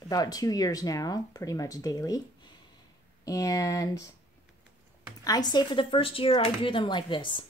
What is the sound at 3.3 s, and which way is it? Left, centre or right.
Speech, centre.